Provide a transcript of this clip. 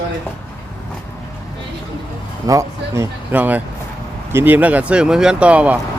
ເນາະ ນີ້ພີ່ນ້ອງເອີຍ กินอิ่มแล้วก็ซื้อเมือเฮือนต่อบ่?